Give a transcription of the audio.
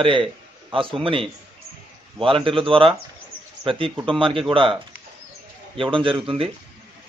మరి ఆ సొమ్ముని వాలంటీర్ల ద్వారా ప్రతి కుటుంబానికి కూడా ఇవ్వడం జరుగుతుంది.